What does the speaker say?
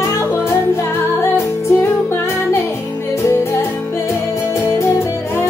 Got $1 to my name if it had been, if it had.